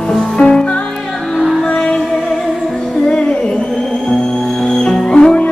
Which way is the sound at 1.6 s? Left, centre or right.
Centre.